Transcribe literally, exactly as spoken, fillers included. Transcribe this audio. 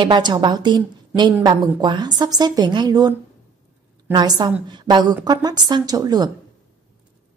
Ba cháu báo tin nên bà mừng quá, sắp xếp về ngay luôn. Nói xong, bà hướng con mắt sang chỗ Lượm.